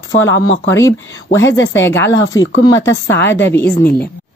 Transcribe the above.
عما قريب، وهذا سيجعلها في قمة السعادة بإذن الله.